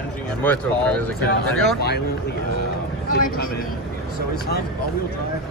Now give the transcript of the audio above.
Les muestro otra vez aquí el interior.